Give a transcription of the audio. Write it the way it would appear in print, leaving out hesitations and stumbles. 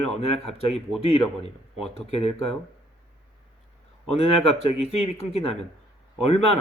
어느 날 갑자기 모두 잃어버리면 어떻게 될까요? 어느 날 갑자기 수입이 끊긴다면 얼마나